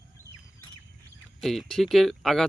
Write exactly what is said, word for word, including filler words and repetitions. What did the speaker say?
এই ঠিক এর আগা।